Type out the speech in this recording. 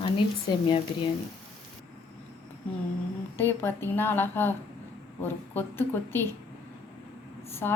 அனில் சேமியா பிரியாணி. முட்டையை பார்த்தீங்கன்னா அழகாக ஒரு கொத்து கொத்தி.